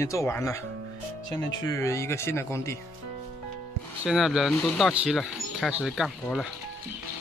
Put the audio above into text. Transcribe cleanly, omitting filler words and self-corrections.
做完了，现在去一个新的工地。现在人都到齐了，开始干活了。